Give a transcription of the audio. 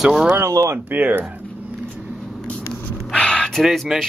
So we're running low on beer. Today's mission.